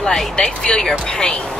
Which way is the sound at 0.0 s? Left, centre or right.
Centre.